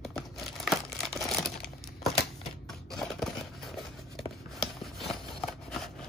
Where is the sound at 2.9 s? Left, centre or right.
Centre.